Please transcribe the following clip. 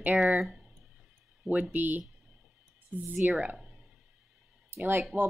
Error would be 0. You're like, well,